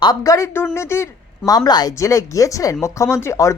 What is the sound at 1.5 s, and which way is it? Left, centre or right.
Speech, left.